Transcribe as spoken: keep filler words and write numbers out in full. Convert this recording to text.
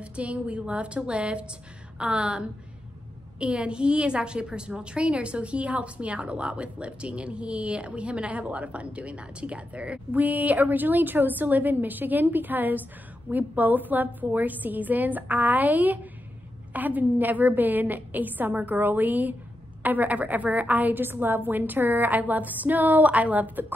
Lifting, we love to lift. Um, and he is actually a personal trainer, so he helps me out a lot with lifting, and he, we, him and I have a lot of fun doing that together. We originally chose to live in Michigan because we both love four seasons. I have never been a summer girly, ever, ever, ever. I just love winter. I love snow. I love the